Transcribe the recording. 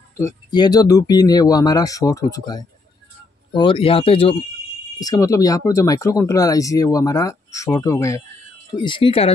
तो ये जो दो पिन है वो हमारा शॉर्ट हो चुका है और यहाँ पे जो इसका मतलब यहाँ पर जो micro controller IC है वो हमारा शॉर्ट हो गया है। तो इसके कारण।